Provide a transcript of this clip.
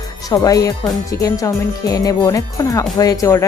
সবাই এখন chicken chowmein খেয়ে নেব। অনেকক্ষণ হয়েছে অর্ডার।